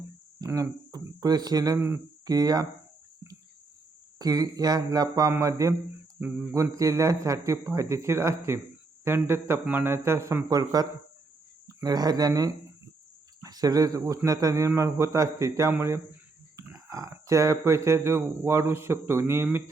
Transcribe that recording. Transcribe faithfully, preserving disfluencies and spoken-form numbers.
प्रशीलन क्रिया क्रियाकलापामध्ये गुंतलेल्यांसाठी फायदेशीर असते. थंड तापमानाच्या संपर्कात राहिल्याने शरीरात उष्णता निर्माण होत असते, त्यामुळे चयापचय दर वाढू शकतो. नियमित.